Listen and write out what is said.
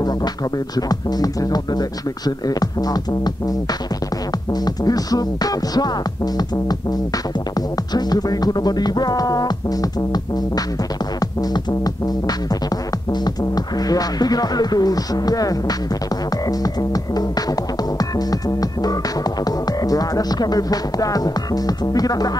Rock up, come into my DJs on the decks mixing it up. It's about time. Take to make on the body rock. Right, bigging up Liddles, yeah. Right, that's coming from Dan. Bigging up the